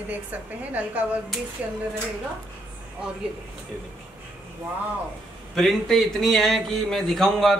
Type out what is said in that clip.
देख सकते हैं नलका वर्क भी इसके अंदर रहेगा। और ये देखिए, वाह, प्रिंट इतनी है कि मैं दिखाऊंगा।